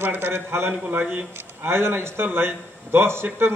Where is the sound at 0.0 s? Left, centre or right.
Right.